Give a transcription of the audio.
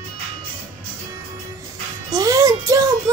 And don't.